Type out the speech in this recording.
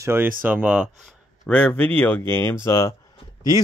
Show you some rare video games. These